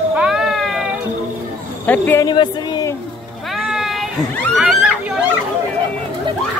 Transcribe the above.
Bye. Happy anniversary. Bye. I love you.